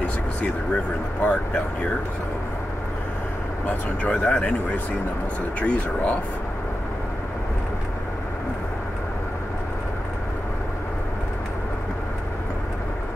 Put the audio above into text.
As you can see the river in the park down here, so might as well enjoy that anyway, seeing that most of the trees are off.